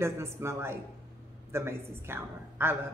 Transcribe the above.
Doesn't smell like the Macy's counter. I love